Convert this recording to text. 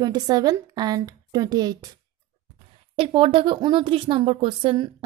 27 and 28। এরপর দেখো 29 নম্বর question.